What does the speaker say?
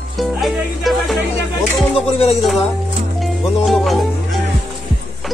বন্ধ বন্ধ করিবে নাকি দাদা? বন্ধ বন্ধ করা নাকি?